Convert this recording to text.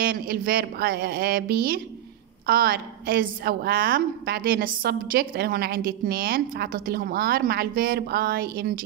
ال verb be، are، is أو am، بعدين ال subject، أنا هنا عندي اثنين فحطيت لهم are مع ال verb ing.